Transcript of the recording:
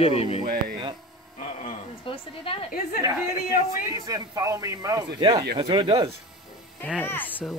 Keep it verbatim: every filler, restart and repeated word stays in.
Kidding me. Way. Uh-uh. Is it supposed to do that? Is it Yeah. videoing? He's, he's in follow me mode. Yeah, that's what it does. That is so.